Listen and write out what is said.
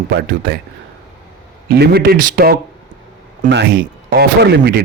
पाठवत आहे. Limited stock नाही, ऑफर लिमिटेड.